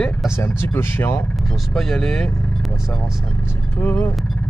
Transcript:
Là, c'est un petit peu chiant, j'ose pas y aller. On va s'avancer un petit peu.